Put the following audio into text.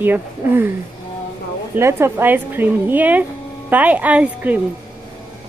Lots of ice cream here. Buy ice cream.